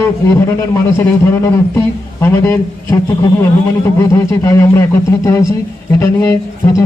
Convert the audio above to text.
এই ধরনের মানুষের এই ধরনের উক্তি আমাদের সত্যি খুবই অপমানিত বোধ হয়েছে, তাই আমরা একত্রিত হয়েছি। এটা নিয়ে।